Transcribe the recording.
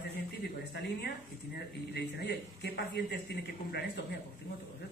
Científico en esta línea y le dicen: oye, ¿qué pacientes tienen que cumplan esto? Mira, pues tengo todos estos.